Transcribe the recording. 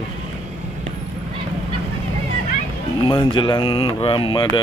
Menjelang Ramadan.